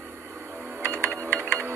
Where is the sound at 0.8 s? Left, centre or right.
Right.